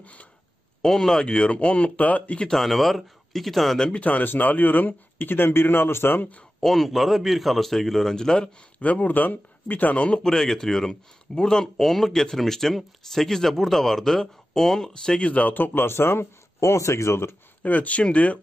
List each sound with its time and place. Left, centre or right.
0.0 s speech: left
0.8 s speech: centre; by 2.4 s left
2.5 s a man's voice: centre
3.9 s speech: left
6.6 s a man's voice: centre
8.1 s speech: centre
8.7 s speech: left
10.2 s speech: centre
15.1 s speech: left
15.7 s speech: left
17.6 s speech: left